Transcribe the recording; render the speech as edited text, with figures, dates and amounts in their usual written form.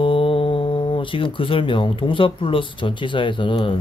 지금 그 설명 동사 플러스 전치사에서는.